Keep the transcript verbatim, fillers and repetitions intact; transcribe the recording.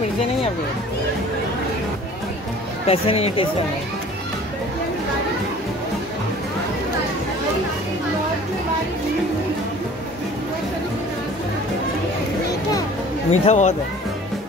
मिर्चें नहीं है आपके? पैसे नहीं है टेस्ट करने। मीठा बहुत है।